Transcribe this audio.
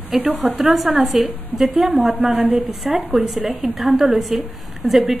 এইটো 17 চন আছিল যেতিয়া মহাত্মা গান্ধীয়ে ডিচাইড কৰিছিলে, সিদ্ধান্ত লৈছিল যে।